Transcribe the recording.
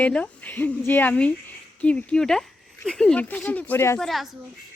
এলো যে আমি কি কি ওটা লিপস্টিক পরে আসবো।